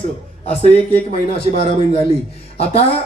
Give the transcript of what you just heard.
असं एक एक महिना अशी 12 महिने झाली. आता.